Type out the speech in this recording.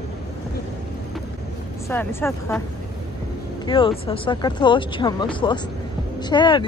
სანი, სად ხარ? გილოცავ საქართველოს ჩამოსვლას. შენ არ.